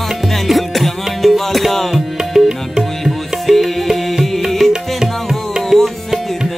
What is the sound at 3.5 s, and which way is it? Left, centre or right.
Music, centre.